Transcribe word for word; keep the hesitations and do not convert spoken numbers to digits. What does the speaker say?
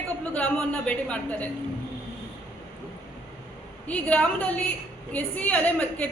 ಕೊಪ್ಪಲು ಗ್ರಾಮವನ್ನು ಭೇಟಿ ಮಾಡ್ತಾರೆ. ಈ ಗ್ರಾಮದಲ್ಲಿ ಎಸ್ ಸಿ ಅಲೆ.